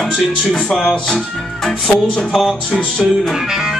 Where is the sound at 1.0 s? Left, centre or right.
Centre.